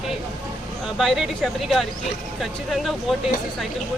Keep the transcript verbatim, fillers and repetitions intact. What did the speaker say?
ఆ, బైరెడ్డి శబరి గారికి ఖచ్చితంగా ఓటేసి సైకిల్.